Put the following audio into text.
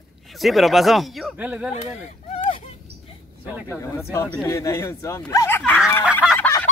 Sí, pero pasó. Dele, dele, dele. Dele, Claudio, un zombie, viene ahí un zombie.